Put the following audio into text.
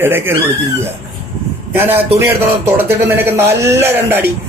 ഇടയ്ക്കേറി വിളിച്ചിരിക്കുക. ഞാൻ ആ തുണി എടുത്തോളം തുടച്ചിട്ട് നിനക്ക് നല്ല രണ്ടടി.